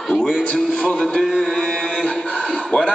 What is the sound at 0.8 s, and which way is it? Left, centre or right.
Speech, left.